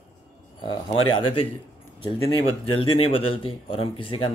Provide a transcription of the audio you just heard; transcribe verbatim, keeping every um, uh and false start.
हमारी आदतें जल्दी नहीं बद, जल्दी नहीं बदलती और हम किसी का।